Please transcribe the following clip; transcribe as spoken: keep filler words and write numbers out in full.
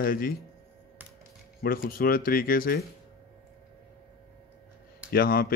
है जी, बड़े खूबसूरत तरीके से। यहाँ पे।